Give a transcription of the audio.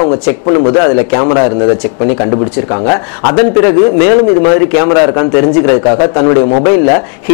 அவங்க செக் பண்ணும்போது அதுல கேமரா இருந்ததை செக் பண்ணி கண்டுபிடிச்சிருக்காங்க. அதன் பிறகு மேலும் இது மாதிரி கேமரா இருக்கான்னு தெரிஞ்சுக்கிறதுக்காக தன்னுடைய மொபைல்ல